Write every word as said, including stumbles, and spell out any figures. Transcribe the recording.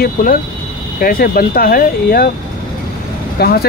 ये कूलर कैसे बनता है या कहाँ से।